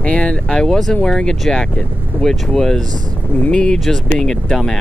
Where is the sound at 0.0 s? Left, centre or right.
Left.